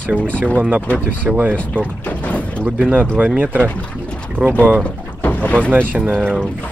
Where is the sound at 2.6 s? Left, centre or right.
Right.